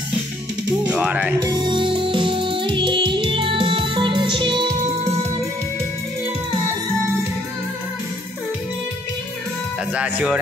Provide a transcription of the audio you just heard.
Loa đây. Đặt ra chưa?